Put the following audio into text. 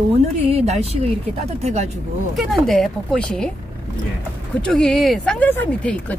오늘이 날씨가 이렇게 따뜻해가지고 깨는데 벚꽃이 예. 그쪽이 쌍계사 밑에 있거든.